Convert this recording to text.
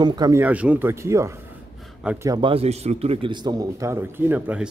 Vamos caminhar junto aqui, ó. Aqui a base, a estrutura que eles estão montando aqui, né, para